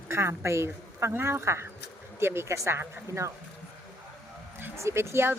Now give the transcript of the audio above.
ข้ามไปฝั่งลาวค่ะ เตรียมเอกสารค่ะพี่น้อง สิไปเที่ยว